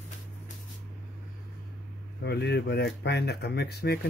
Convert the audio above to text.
حالی برای یک 5 دقیقه میکس می‌کنیم.